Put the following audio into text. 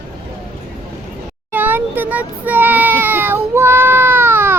Гляньте на це! Вау!